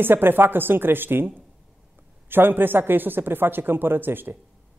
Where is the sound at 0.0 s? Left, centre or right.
Right.